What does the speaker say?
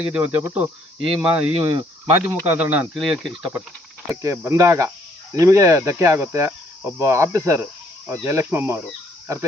ಆಗಿದ್ದೀವಿ ಅಂತ ಹೇಳ್ಬಿಟ್ಟು ಈ ಮಾಧ್ಯಮ ಮುಖಾಂತರ ನಾನು ತಿಳಿಯೋಕ್ಕೆ ಇಷ್ಟಪಡ್ತೀನಿ. ಅದಕ್ಕೆ ಬಂದಾಗ ನಿಮಗೆ ಧಕ್ಕೆ ಆಗುತ್ತೆ. ಒಬ್ಬ ಆಫೀಸರು ಜಯಲಕ್ಷ್ಮಮ್ಮ ಅವರು, ಅರ್ಥ.